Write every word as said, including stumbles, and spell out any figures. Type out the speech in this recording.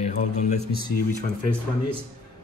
Hold on, let me see which one first one is.